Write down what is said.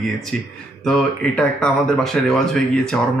গিয়েছি। তো এটা একটা আমাদের বাসায় রেওয়াজ হয়ে গিয়েছে। অরণ্য।